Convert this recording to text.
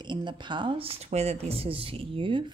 In the past, whether this is you.